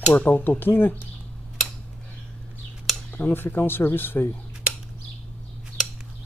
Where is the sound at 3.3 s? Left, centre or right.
Left.